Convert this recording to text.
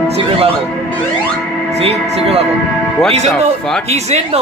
Secret level. See? Secret level. What the fuck? He's in the